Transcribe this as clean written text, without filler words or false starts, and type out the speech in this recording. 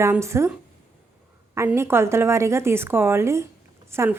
Grams. అన్నీ కొలతల వారీగా తీసుకోవాలి.